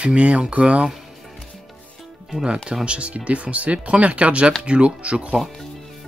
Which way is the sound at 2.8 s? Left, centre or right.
Right.